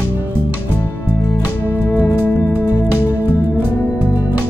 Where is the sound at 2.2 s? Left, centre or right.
Left.